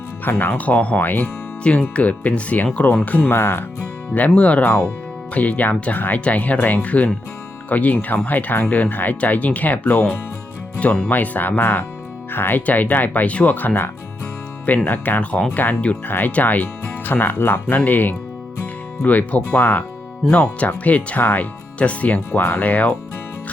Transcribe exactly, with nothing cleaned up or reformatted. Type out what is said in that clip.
ผนังคอหอยจึงเกิดเป็นเสียงกรนขึ้นมา และเมื่อเราพยายามจะหายใจให้แรงขึ้น ก็ยิ่งทำให้ทางเดินหายใจยิ่งแคบลง จนไม่สามารถหายใจได้ไปชั่วขณะ เป็นอาการของการหยุดหายใจขณะหลับนั่นเอง ด้วยพบว่านอกจากเพศชายจะเสี่ยงกว่าแล้ว